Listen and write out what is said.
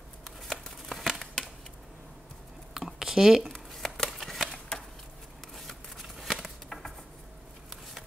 Ok.